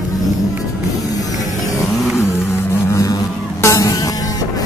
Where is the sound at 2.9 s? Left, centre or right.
Left.